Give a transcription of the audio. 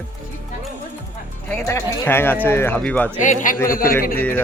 ঠ্যাং আছে, হাবিব আছে, এদিকে প্লেট দিয়ে।